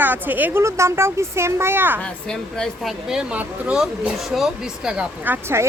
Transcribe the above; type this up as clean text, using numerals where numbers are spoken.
আছে, এগুলোর দামটাও কি সেম ভাইয়া? হ্যাঁ, সেম প্রাইস থাকবে, মাত্র 220 টাকা আপু। আচ্ছা।